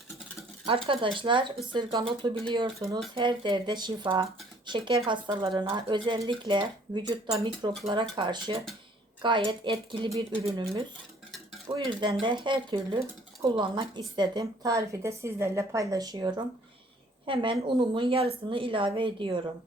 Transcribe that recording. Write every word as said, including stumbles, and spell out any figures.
Arkadaşlar, ısırgan otu biliyorsunuz her derde şifa. Şeker hastalarına, özellikle vücutta mikroplara karşı gayet etkili bir ürünümüz. Bu yüzden de her türlü kullanmak istedim. Tarifi de sizlerle paylaşıyorum. Hemen unumun yarısını ilave ediyorum.